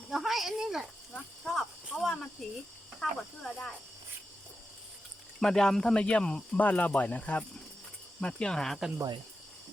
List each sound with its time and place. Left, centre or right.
0.1 s cricket: centre
2.4 s speech: centre
3.0 s cricket: centre
5.4 s cricket: centre
6.6 s speech: left
8.2 s cricket: centre